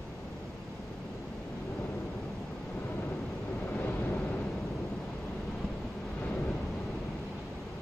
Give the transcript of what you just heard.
(no speech)